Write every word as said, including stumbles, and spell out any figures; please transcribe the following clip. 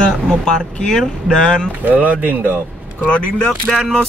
Mau parkir dan Ke loading dock. Ke loading dock dan mau.